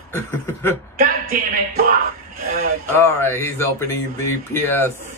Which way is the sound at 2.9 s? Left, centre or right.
Centre.